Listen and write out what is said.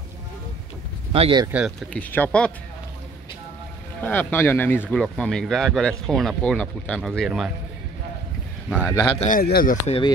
Megérkezett a kis csapat. Hát nagyon nem izgulok ma, még drága lesz, holnap, holnap után azért már. De hát ez az, hogy a